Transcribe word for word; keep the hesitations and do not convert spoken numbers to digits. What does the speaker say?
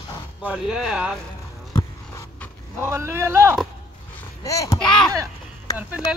बढ़िया यार। बल्लू ये लो। ले। अर्पित ले।